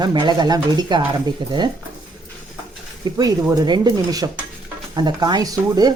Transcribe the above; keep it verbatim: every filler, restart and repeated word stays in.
மிளகெல்லாம் வெடிக்க ஆரம்பிக்குது. இப்போ இது ஒரு ரெண்டு நிமிஷம் அந்த காய் சூடு.